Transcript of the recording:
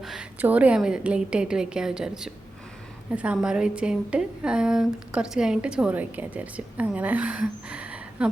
ചോറ് ഞാൻ ലേറ്റായിട്ട് വെക്കാൻ വിചാരിച്ചു. സാമ്പാർ വെച്ച് കഴിഞ്ഞിട്ട് കുറച്ച് കഴിഞ്ഞിട്ട് ചോറ് വയ്ക്കാൻ വിചാരിച്ചു. അങ്ങനെ.